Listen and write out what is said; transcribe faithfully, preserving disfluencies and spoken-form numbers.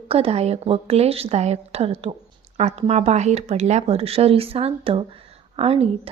दुःखदायक व क्लेशदायक ठरतो. आत्मा बाहेर पडल्यावर शरीर शांत आणि.